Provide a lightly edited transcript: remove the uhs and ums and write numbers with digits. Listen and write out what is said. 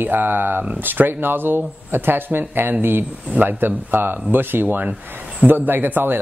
Straight nozzle attachment and the bushy one. Like that's all.